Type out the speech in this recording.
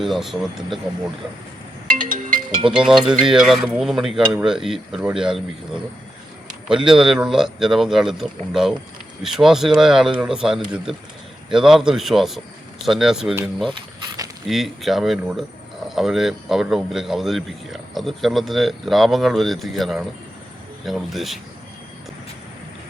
ആശ്രമത്തിന്റെ കമ്പൗണ്ടിലാണ്. 31-ാം തീയതി ഏതാണ്ട് 3 മണിക്കാണ് ഇവിടെ ഈ പരിപാടി ആരംഭിക്കുന്നത്. വലിയ നിലയിലുള്ള ജനപങ്കാളിത്തം ഉണ്ടാവും. വിശ്വാസികളായ ആളുകളുടെ സാന്നിധ്യത്തിൽ യഥാർത്ഥ വിശ്വാസം സന്യാസി വര്യന്മാർ ഈ ക്യാമ്പയിനിലൂടെ അവരുടെ മുമ്പിലേക്ക് അവതരിപ്പിക്കുകയാണ്. അത് കേരളത്തിലെ ഗ്രാമങ്ങൾ വരെ എത്തിക്കാനാണ് ഞങ്ങൾ ഉദ്ദേശിക്കുന്നത്.